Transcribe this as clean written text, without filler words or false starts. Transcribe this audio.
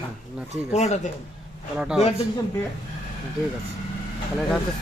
না, ঠিক আছে। তলাটা দেখেন। তলাটা বেড দেখছেন, বেড। ঠিক আছে। তাহলে এটা হচ্ছে।